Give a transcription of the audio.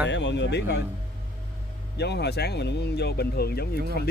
Để mọi người biết thôi. Giống hồi sáng mình cũng vô bình thường giống như không.